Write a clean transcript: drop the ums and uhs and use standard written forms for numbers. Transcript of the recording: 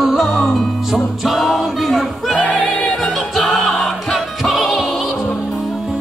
Alone, so don't be afraid of the dark and cold.